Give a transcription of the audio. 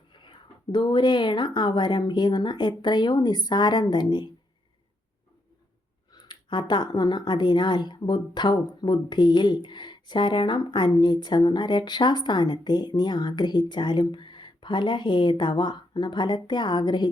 ദൂരേണ അവരം he എന്ന് പറഞ്ഞാൽ എത്രയോ നിസ്സാരം തന്നെ. അത എന്ന് പറഞ്ഞാൽ അതിനാൽ, ബുദ്ധൗ ബുദ്ധിയിൽ, ശരണം അന്വിച്ഛ എന്ന് പറഞ്ഞാൽ രക്ഷാസ്ഥാനത്തെ നീ ആഗ്രഹിച്ചാലും, ഫലഹേതവ എന്ന് പറഞ്ഞാൽ ഫലത്തെ.